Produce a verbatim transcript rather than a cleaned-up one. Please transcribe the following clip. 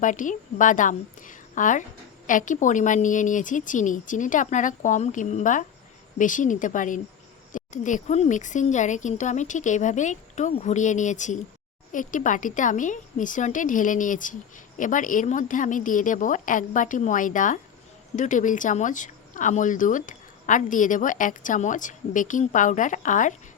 বাটি বাদাম আর একই পরিমাণ নিয়ে নিয়েছি চিনি। চিনিটা আপনারা কম কিংবা বেশি নিতে পারেন। দেখুন, মিক্সিং জারে কিন্তু আমি ঠিক এইভাবে একটু ঘুরিয়ে নিয়েছি। একটি বাটিতে আমি মিশ্রণটি ঢেলে নিয়েছি। এবার এর মধ্যে আমি দিয়ে দেব এক বাটি ময়দা, দু টেবিল চামচ আমুল দুধ আর দিয়ে দেব এক চামচ বেকিং পাউডার আর।